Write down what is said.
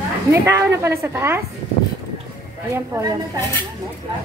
May tao na pala sa taas? Ayan po, ayan po.